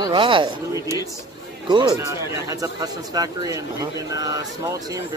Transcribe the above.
All right. Louis Dietz. Good. Yeah, heads up Customs Factory, and we've been a small team.